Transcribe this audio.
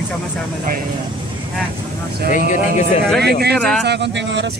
Sama-sama lang. Thank you, thank you, sir. Sir, thank you, sir, ah. Sa konting oras.